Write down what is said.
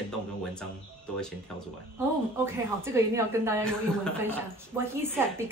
动跟文章都会先跳出来。哦，OK，好，这个一定要跟大家用英文分享。What he said.